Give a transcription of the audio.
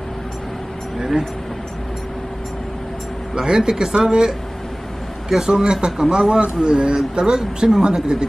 Miren. La gente que sabe qué son estas camaguas, tal vez sí me van a criticar.